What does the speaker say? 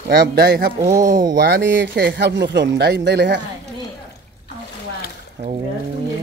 ครับได้ครับ โอ้หวานี่แค่ข้าวถนนได้เลยฮะ นี่เอาครัว โอ้